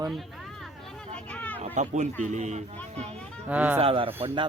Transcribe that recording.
आता फोन पेले. 20,000 पडणार.